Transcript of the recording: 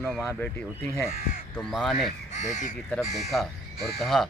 माँ बेटी उठी हैं तो माँ ने बेटी की तरफ देखा और कहा।